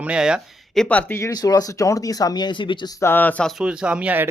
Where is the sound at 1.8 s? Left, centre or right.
Left.